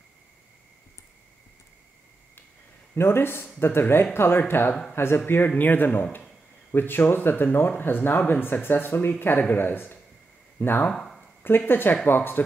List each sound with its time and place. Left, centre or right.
2.9 s speech: left
3.8 s speech: left
4.1 s speech: left
5.6 s speech: left
10.9 s a sound: centre
11.4 s speech: left